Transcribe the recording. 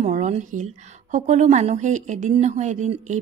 মৰণশীল। সকলো মানুহেই এদিন নহয় এদিন এই।